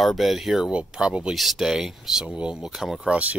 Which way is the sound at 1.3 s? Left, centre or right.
Centre.